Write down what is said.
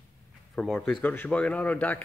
For more, please go to SheboyganAuto.com.